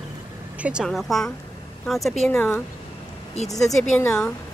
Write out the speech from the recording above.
却长了花。然后这边呢，椅子的这边呢。